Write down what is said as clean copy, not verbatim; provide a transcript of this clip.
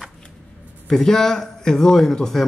Παιδιά, εδώ είναι το θέμα.